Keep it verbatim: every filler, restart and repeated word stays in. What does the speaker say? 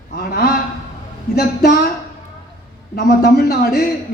ஆனால் இதைத்தான் நம்ம தமிழ்நாடு.